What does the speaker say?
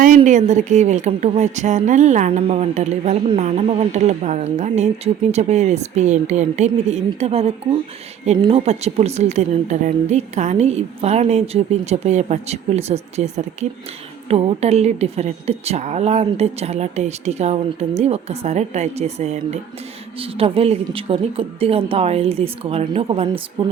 Hi అండి అందరికీ, welcome to my channel నానమ్మ వంటలు. ఇవాళ మన నానమ్మ వంటల్లో భాగంగా నేను చూపించబోయే రెసిపీ ఏంటి అంటే, మీరు ఇంతవరకు ఎన్నో పచ్చి పులుసులు తినుంటారండి. కానీ ఇవాళ నేను చూపించబోయే పచ్చి పులుసు వచ్చేసరికి టోటల్లీ డిఫరెంట్, చాలా అంటే చాలా టేస్టీగా ఉంటుంది. ఒక్కసారి ట్రై చేసేయండి. స్టవ్ వెలిగించుకొని కొద్దిగా అంత ఆయిల్ తీసుకోవాలండి. ఒక 1 స్పూన్.